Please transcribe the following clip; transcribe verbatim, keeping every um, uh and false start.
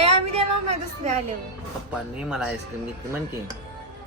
आम्ही देणार नाही दुसरे आल्यावर. पप्पांनी मला आईस्क्रीम घेतली म्हण की.